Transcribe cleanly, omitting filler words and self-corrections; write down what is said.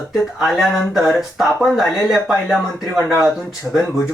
सत्तेत आल्यानंतर स्थापन झालेल्या पहिल्या मंत्रिमंडळातून छगन भुजबळ.